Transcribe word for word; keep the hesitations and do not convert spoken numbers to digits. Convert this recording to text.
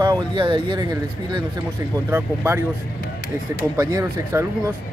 El día de ayer en el desfile nos hemos encontrado con varios este, compañeros exalumnos.